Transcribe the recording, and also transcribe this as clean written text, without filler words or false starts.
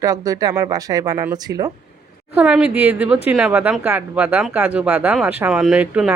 টক দইটা আমার বাসায় বানানো ছিল। এখন আমি দিয়ে দিব বাদাম, কাঠবাদাম, কাজু বাদাম আর সামান্য একটু।